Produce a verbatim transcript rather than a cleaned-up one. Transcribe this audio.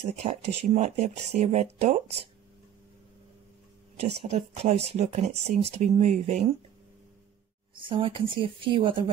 To the cactus, you might be able to see a red dot. Just had a close look and it seems to be moving. So I can see a few other